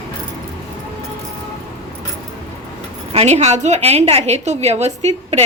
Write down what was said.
आणि हा जो एंड आहे तो व्यवस्थित.